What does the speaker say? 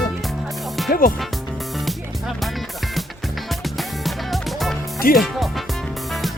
회복. 뒤에.